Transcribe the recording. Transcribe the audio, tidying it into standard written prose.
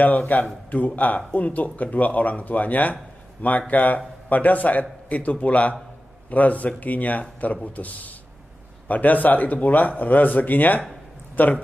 Meninggalkan doa untuk kedua orang tuanya, maka pada saat itu pula rezekinya terputus. Pada saat itu pula rezekinya terputus.